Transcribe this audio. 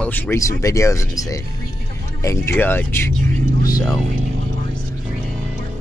Most recent videos and see and judge. So.